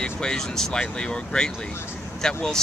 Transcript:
Equation slightly or greatly that will.